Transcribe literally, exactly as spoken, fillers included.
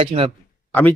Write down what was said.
আমি।